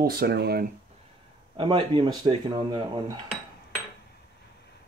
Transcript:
Center line. I might be mistaken on that one.